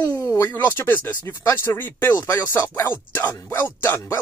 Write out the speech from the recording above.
Oh, you lost your business and you've managed to rebuild by yourself. Well done, well done, well.